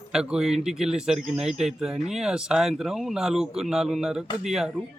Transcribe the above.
నాకు ఇంటికి వెళ్ళేసరికి నైట్ అవుతుందని సాయంత్రం 4, 4:30కు దిగారు.